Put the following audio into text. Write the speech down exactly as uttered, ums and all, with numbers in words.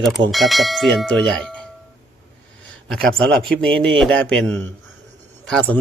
กับผมครับกับเซียนตัวใหญ่ นะครับสำหรับคลิปนี้นี่ได้เป็น พระสม